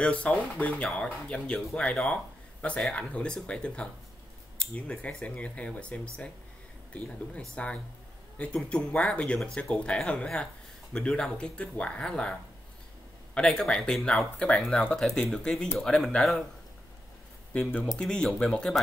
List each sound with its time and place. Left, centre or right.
0.0 s speech: centre
2.6 s speech: centre
14.8 s speech: centre
17.5 s speech: centre